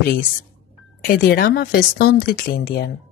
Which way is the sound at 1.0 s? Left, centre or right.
Left.